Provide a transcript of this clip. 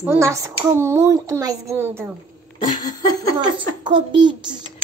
O nosso ficou muito mais grandão. O nosso ficou big.